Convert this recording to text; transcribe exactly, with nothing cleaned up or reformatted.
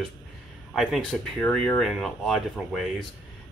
I think, superior in a lot of different ways.